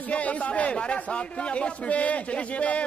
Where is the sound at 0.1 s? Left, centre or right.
Left.